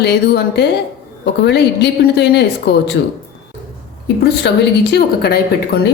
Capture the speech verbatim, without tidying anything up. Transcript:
లేదు అంటే ఒకవేళ ఇడ్లీ పిండితో అయినా వేసుకోవచ్చు. ఇప్పుడు స్టవ్ వెలిగించి ఒక కడాయి పెట్టుకోండి.